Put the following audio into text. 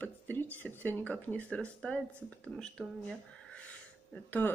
Подстричься, все никак не срастается, потому что у меня то.